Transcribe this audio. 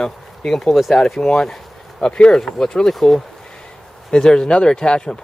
You can pull this out if you want. Up here is what's really cool is there's another attachment.